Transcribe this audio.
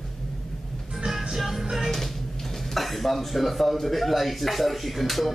Your mum's going to phone a bit later so she can talk.